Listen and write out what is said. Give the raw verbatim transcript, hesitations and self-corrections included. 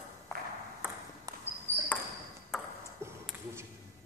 Zor çektim.